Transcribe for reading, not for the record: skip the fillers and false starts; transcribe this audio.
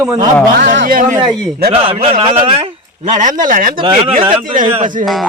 હા, ફોન કરીએ અમે. અમે આવીએ. ના, ના લડાય. લડામ ને લડામ તો પેઢીઓ લડામ, લડામ તો જતી રહી પછી.